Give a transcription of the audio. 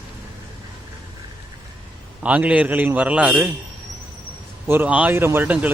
ஆங்கிலேயர்களின் வரலாறு ஒரு 1000 வருடங்களுக்கு.